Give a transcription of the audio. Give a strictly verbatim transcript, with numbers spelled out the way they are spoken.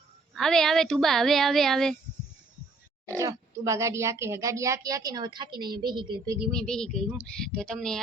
આવે આવે તુબા, આવે આવે આવે. જો તુબા ગાડી હાકે હે, ગાડી હાકી હાકીને હવે થાકીને અહીંયા બેસી ગઈ, ભેગી હું બેસી ગઈ હું તો તમને.